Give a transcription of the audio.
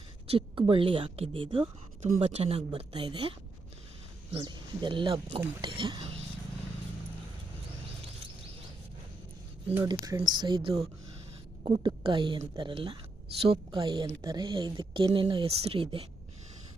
ಚಿಕ್ಕ ಬಳ್ಳಿ ಹಾಕಿದ್ದಿದ್ದು ತುಂಬ ಚೆನ್ನಾಗಿ ಬರ್ತಾಯಿದೆ ನೋಡಿ. ಇದೆಲ್ಲ ಹಬ್ಕೊಂಬಿಟ್ಟಿದೆ ನೋಡಿ ಫ್ರೆಂಡ್ಸ್. ಇದು ಕೂಟಕ್ಕಾಯಿ ಅಂತಾರಲ್ಲ, ಸೋಪ್ಕಾಯಿ ಅಂತಾರೆ. ಇದಕ್ಕೇನೇನೋ ಹೆಸರು ಇದೆ.